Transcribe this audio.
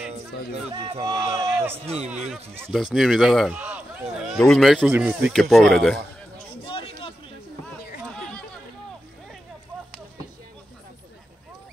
Da vidi tamo, da snimi utisak. Da snimi, da. Da uzme ekskluzivne slike povrede.